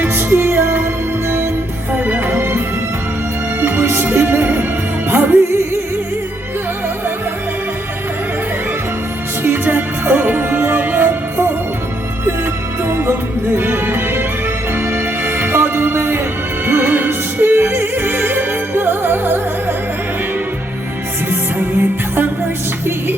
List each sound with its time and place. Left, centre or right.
0.0 s music: right
1.9 s music: right
2.3 s music: right
3.6 s music: right
9.4 s music: right
12.9 s music: right
21.8 s music: right